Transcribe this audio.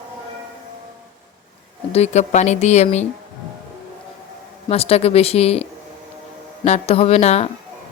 2 cup পানি দিয়ে আমি মাছটাকে বেশি নাড়তে হবে না।